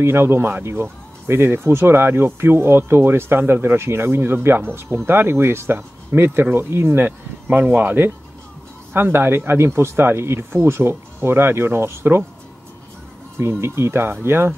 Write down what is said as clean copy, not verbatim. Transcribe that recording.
In automatico. Vedete, fuso orario più 8 ore standard della Cina, quindi dobbiamo spuntare questa, metterlo in manuale, andare ad impostare il fuso orario nostro, quindi Italia.